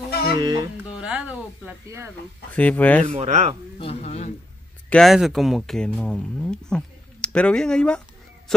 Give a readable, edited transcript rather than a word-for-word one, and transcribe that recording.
Sí. Dorado o plateado. Sí, pues. El morado. Ajá. Que eso como que no. Pero bien, ahí va.